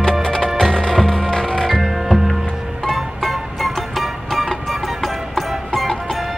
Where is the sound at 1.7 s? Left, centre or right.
Centre.